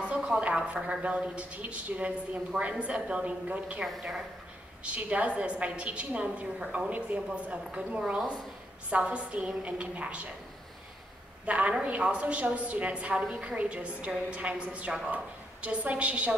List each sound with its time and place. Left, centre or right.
0.0 s a woman's voice: centre
4.8 s a woman's voice: right
11.4 s a woman's voice: right